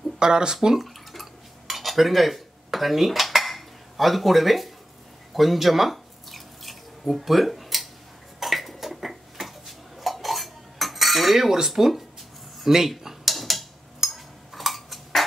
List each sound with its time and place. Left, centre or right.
0.2 s speech: right
0.7 s dishes: centre
5.3 s drip: centre
8.4 s dishes: centre
11.7 s speech: centre
13.0 s mechanisms: centre
14.0 s cutlery: centre